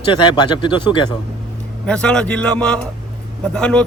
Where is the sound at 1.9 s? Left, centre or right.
Centre.